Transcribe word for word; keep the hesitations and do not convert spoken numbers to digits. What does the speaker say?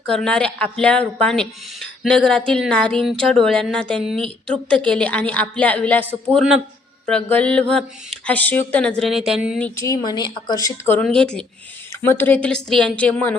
करणाऱ्या आपल्या रूपाने नगरातील नारींच्या डोळ्यांना त्यांनी तृप्त केले आणि आपल्या विलासपूर्ण प्रगल्भ हास्ययुक्त नजरेने त्यांची मने आकर्षित करून घेतली. मथुरेतील स्त्रियांचे मन.